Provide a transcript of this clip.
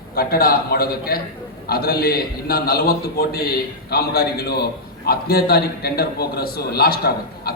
ಕಟ್ಟಡ ಮಾಡೋದಕ್ಕೆ. ಅದರಲ್ಲಿ ಇನ್ನು 40 ಕೋಟಿ ಕಾಮಗಾರಿಗಳು 10ನೇ ತಾರೀಕು tender progress last ಆಗುತ್ತೆ.